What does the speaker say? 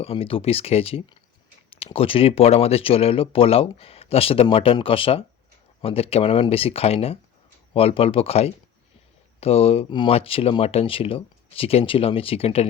আমি 2 পিস খেয়েছি। কচুরির পর আমাদের চলে এলো পোলাও, তার সাথে মাটন কষা। আমাদের ক্যামেরাম্যান বেশি খায় না, অল্প অল্প খায়। তো মাছ ছিল, মাটন ছিল, চিকেন ছিল। আমি চিকেনটা।